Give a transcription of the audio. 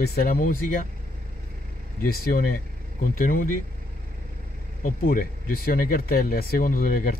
Questa è la musica, gestione contenuti oppure gestione cartelle a seconda delle cartelle.